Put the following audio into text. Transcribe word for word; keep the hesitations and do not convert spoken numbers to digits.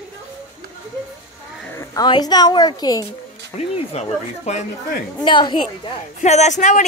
Oh, he's not working. What do you mean he's not working? He's playing the thing. No, he. No, that's not what.